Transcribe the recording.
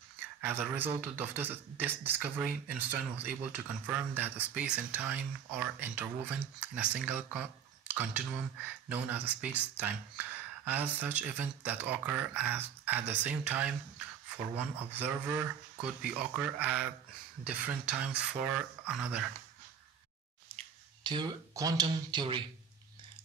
As a result of this discovery, Einstein was able to confirm that space and time are interwoven in a single continuum known as space-time. As such, events that occur at the same time for one observer could be occur at different times for another. Quantum theory.